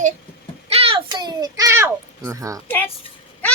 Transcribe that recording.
949 นะฮะ 7